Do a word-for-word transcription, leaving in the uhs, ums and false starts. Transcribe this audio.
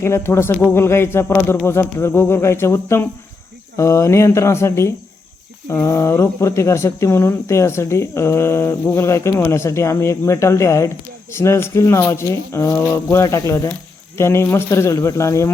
केलं थोडंसं गोगलगाईचा प्रादुर्भाव झाला, तर गोगलगाईच्या उत्तम अ, नियंत्रणासाठी, अ, रोगप्रतिकारशक्ती म्हणून त्यासाठी अ, गोगलगाय कमी होण्यासाठी आम्ही एक मेटाल्डिहाईड सिनल स्किल नावाची अ, गोळ्या टाकल्या होत्या. त्याने मस्त रिझल्ट भेटला आणि.